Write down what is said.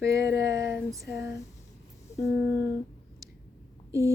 Ręce. I.